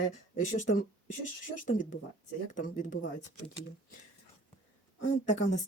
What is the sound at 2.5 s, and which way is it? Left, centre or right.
Speech, left.